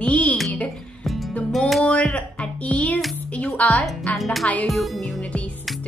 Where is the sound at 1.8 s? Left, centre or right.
Left.